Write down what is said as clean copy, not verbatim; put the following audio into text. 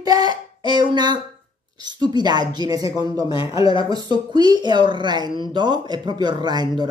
È una stupidaggine secondo me. Allora, questo qui è orrendo, è proprio orrendo.